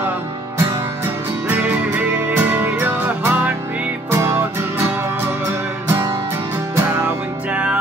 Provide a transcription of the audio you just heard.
Lay your heart before the Lord, bowing down.